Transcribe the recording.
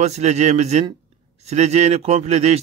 Sileceğimizin sileceğini komple değiştirdik.